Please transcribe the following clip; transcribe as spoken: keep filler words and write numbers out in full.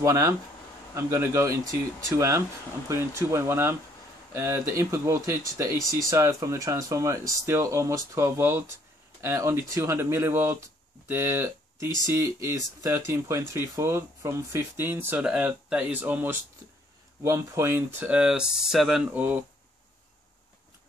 one amp. I'm gonna go into two amp. I'm putting two point one amp. Uh, the input voltage, the A C side from the transformer, is still almost twelve volt, uh, only two hundred millivolt. The D C is thirteen point three four from fifteen, so that, uh, that is almost one point seven or